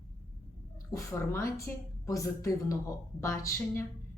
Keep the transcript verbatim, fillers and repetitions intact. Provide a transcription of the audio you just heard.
У форматі позитивного бачення.